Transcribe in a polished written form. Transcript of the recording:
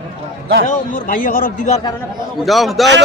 মোর ভাইয়া ঘরক দিবার কারণে। দাও দাও।